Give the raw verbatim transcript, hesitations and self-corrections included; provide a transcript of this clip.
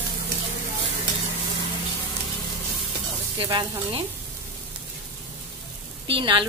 उसके बाद हमने तीन आलू।